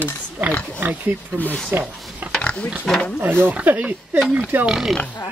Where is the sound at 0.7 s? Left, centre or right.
Right.